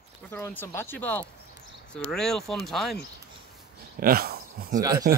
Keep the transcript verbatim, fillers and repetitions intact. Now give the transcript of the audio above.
We're throwing some bocce ball. It's a real fun time. Yeah. Scottish.